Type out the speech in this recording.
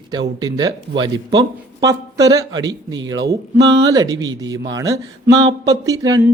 ഔട്ടിന്റെ വലിപ്പം 10.5 അടി നീളവും 4 അടി വീതിയുമാണ്. 42.